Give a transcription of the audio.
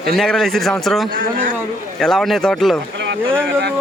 ఎన్ని ఎకరాలు వేసారు సంవత్సరం? ఎలా ఉన్నాయి తోటలు?